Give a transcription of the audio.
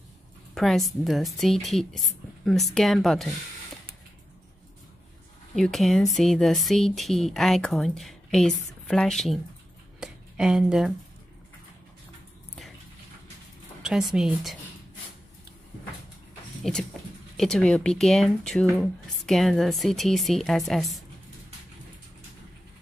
Press the CT scan button. You can see the CT icon is flashing and transmit. It will begin to scan the CTCSS.